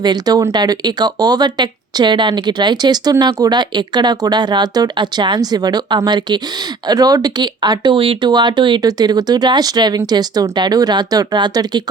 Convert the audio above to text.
వెళ్తూ ఉంటాడు. ఇక ఓవర్టేక్ చేయడానికి ట్రై చేస్తున్నా కూడా ఎక్కడా కూడా రాథోడ్ ఆ ఛాన్స్ ఇవ్వడు అమర్కి. రోడ్డుకి అటు ఇటు అటు ఇటు తిరుగుతూ ర్యాష్ డ్రైవింగ్ చేస్తూ ఉంటాడు రాథోడ్. రాథోడ్కి.